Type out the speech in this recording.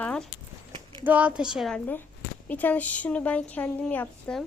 Doğal taş herhalde. Bir tane şunu ben kendim yaptım.